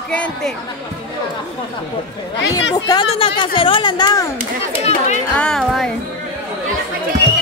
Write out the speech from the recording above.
Gente. Y buscando una cacerola andaban. Ah, vaya.